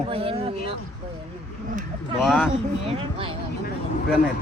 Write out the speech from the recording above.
บ่เห็นเนาะบ่เห็น บ่ ไม่ เพื่อนให้